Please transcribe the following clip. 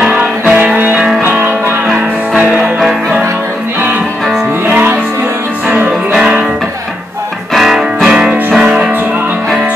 I'm living by myself on the outskirts of life. Don't try to talk.